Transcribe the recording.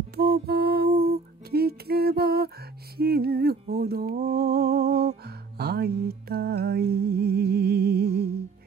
葉を聞けば死ぬほど会いたい。